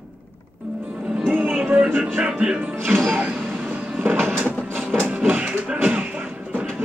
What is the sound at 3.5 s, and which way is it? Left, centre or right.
Vehicle, right.